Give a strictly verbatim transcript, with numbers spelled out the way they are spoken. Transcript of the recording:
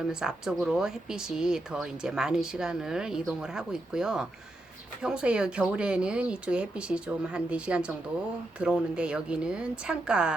그러면서 앞쪽으로 햇빛이 더 이제 많은 시간을 이동을 하고 있고요. 평소에 겨울에는 이쪽에 햇빛이 좀 한 네 시간 정도 들어오는데 여기는 창가.